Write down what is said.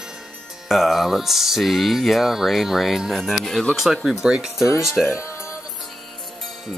Let's see. Yeah, rain, rain. And then it looks like we break Thursday.